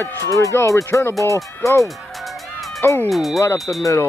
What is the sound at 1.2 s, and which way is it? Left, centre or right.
Fowl, left.